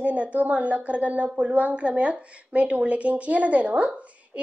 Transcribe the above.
නැතුවම අන්ලොක් කරගන්න පුළුවන් ක්‍රමයක් මේ ටූල් එකෙන් කියලා දෙනවා.